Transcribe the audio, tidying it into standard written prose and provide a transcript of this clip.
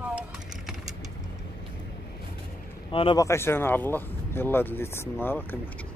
أنا باقيش أنا على الله. يلا دليت السناره كما كتشوفوا.